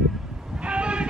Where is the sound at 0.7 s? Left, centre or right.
Right.